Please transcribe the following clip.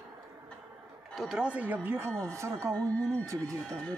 В тот раз я въехала в 40-й минуте где-то.